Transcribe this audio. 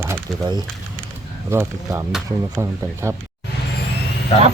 รหัสตัวใด รอติดตามรับชมรับฟังกันครับ ครับ